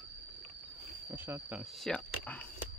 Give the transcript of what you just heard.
我稍等下。